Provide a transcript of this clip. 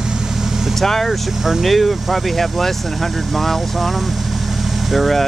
The tires are new and probably have less than 100 miles on them. They're